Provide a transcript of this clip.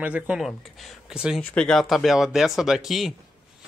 Mais econômica. Porque se a gente pegar a tabela dessa daqui,